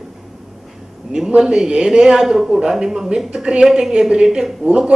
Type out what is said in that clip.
ನಿಮ್ಮಲ್ಲಿ ಏನೇ ಆದರೂ ಕೂಡ ನಿಮ್ಮ ಮಿತ್ ಕ್ರಿಯೇಟಿಂಗ್ ಎಬಿಲಿಟಿ.